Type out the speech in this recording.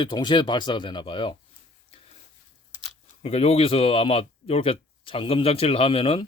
동시에 발사가 되나 봐요. 그러니까 여기서 아마 이렇게 잠금 장치를 하면은.